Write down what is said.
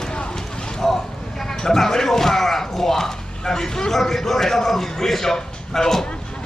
哦，600块你无买啦，看，但是我来到是几个俗，系无？